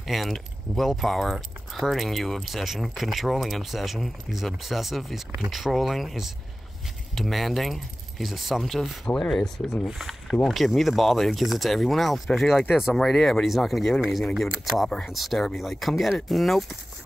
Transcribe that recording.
And willpower, hurting you obsession, controlling obsession. He's obsessive, he's controlling, he's demanding, he's assumptive. Hilarious, isn't it? He won't give me the ball, but he gives it to everyone else. Especially like this, I'm right here, but he's not going to give it to me. He's going to give it to Topper and stare at me like, come get it. Nope.